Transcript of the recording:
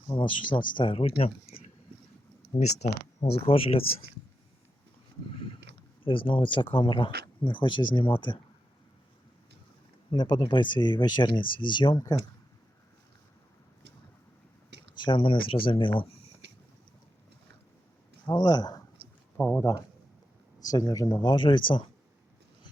У нас 16 грудня, місто Згожелець. І знову ця камера не хоче знімати. Не подобається їй вечірні ці зйомки. Чому, не зрозуміло. Але погода сьогодні вже налажується.